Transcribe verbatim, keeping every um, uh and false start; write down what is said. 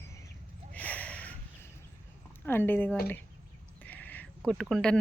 And ఇదిగోండి, కుట్టుకుంటున్న.